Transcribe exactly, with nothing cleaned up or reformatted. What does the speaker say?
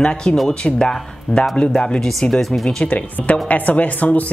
Na keynote da W W D C dois mil e vinte e três. Então essa versão do